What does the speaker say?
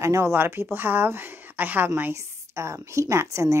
I know a lot of people have. I have my heat mats in there.